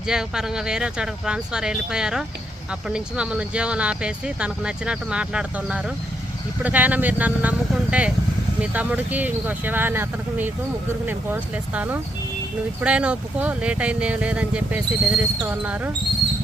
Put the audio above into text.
ఉద్యోగపరంగా వేరే చోటకు ట్రాన్స్ఫర్ వెళ్ళిపోయారో అప్పటి నుంచి మమ్మల్ని ఉద్యోగం ఆపేసి తనకు నచ్చినట్టు మాట్లాడుతున్నారు. ఇప్పటికైనా మీరు నన్ను నమ్ముకుంటే మీ తమ్ముడికి, ఇంకో శివ అని అతనికి, మీకు ముగ్గురికి నేను పోస్టులు ఇస్తాను. నువ్వు ఇప్పుడైనా ఒప్పుకో, లేట్ అయింది ఏం లేదని చెప్పేసి బెదిరిస్తూ ఉన్నారు.